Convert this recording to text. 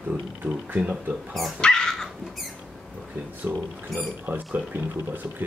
To clean up the pus. Okay, so clean up the pus is quite painful, but it's okay.